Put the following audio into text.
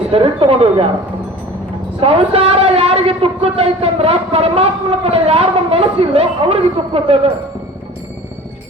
ಶರೀರ ತಗೊಂಡು ಹೋಗ್ಯಾರ. ಸಂಸಾರ ಯಾರಿಗೆ ದುಃಖತೈತಂದ್ರ ಪರಮಾತ್ಮನ ಕಡೆ ಯಾರ್ದು ಮನಸ್ಸಿಲ್ಲೋ ಅವ್ರಿಗೆ ದುಃಖತದ.